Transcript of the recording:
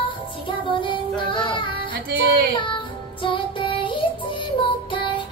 지켜보는 거야. 화이팅! 절대 잊지 못할.